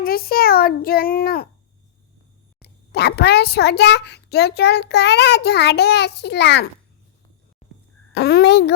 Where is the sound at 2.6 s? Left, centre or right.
Left.